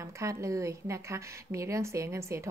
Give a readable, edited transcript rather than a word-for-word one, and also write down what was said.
ามคาดเลยนะคะ มีเรื่องเสียเงินเสียทอง